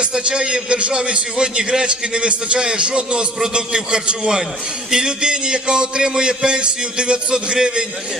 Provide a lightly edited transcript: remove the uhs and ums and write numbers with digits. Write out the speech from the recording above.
Вистачає в державі сьогодні гречки, не вистачає жодного з продуктів харчування. І людині, яка отримує пенсію в 900 гривень.